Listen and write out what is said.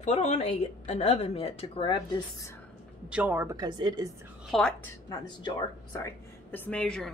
Put on an oven mitt to grab this jar because it is hot. Not this jar, sorry, this measuring